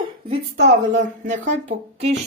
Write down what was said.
Відставила, нехай поки.